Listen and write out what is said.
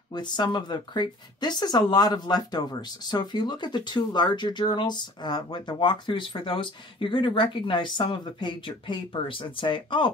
With some of the crepe. This is a lot of leftovers. So if you look at the two larger journals with the walkthroughs for those, you're going to recognize some of the papers and say, oh,